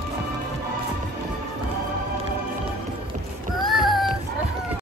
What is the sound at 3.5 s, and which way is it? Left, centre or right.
Child singing, centre.